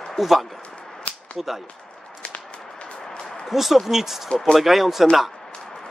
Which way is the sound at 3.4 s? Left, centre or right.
Centre.